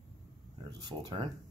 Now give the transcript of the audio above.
There's a full turn.